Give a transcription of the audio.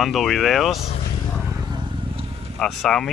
Videos a Sammy.